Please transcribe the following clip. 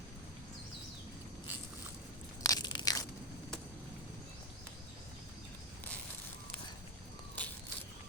(no speech)